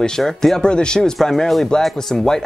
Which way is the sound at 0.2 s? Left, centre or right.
Centre.